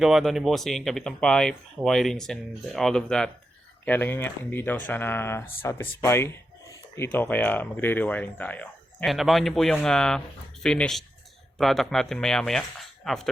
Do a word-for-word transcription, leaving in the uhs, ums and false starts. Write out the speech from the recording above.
Gawa daw ni Bossing, kabit ng pipe, wirings and all of that. Kaya lang yun nga, hindi daw siya na satisfy dito, kaya magre-rewiring tayo. And abangan nyo po yung ah, finished product natin maya-maya after.